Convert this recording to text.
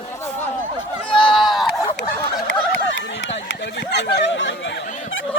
일단 여기 일로 와, 일로 와, 일로 와.